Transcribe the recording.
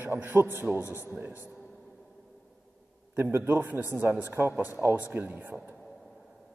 Am schutzlosesten ist, den Bedürfnissen seines Körpers ausgeliefert.